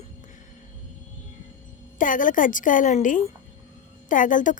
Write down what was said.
తేగల కజ్జికాయలండి. తేగలతో.